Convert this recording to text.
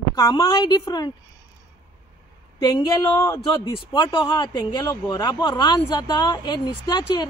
कामां आहाय डिफरंट. तेंगेलो जो दिसपटो आहा, तेंगेलो गोराबो रान जाता हे नुस्त्याचेर.